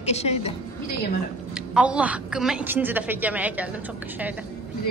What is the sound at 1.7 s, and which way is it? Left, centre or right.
A man's voice, centre.